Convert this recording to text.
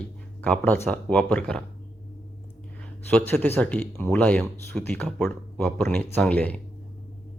कापडाचा वापर करा. स्वच्छतेसाठी मुलायम सुती कापड वापरणे चांगले आहे.